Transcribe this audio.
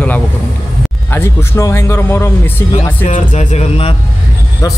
ଲାଭ କରନ୍ତୁ। ଆଜି କୃଷ୍ଣ ଭାଇଙ୍କର ମୋର ମିଶିକି ଆସିଛୁ। ଜୟ ଜଗନ୍ନାଥ।